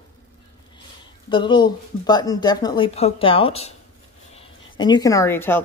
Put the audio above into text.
The little button definitely poked out, and you can already tell